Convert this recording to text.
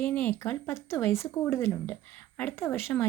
അജയനേക്കാൾ 10 വയസ്സ് കൂടുതലുണ്ട്. അടുത്ത വർഷം.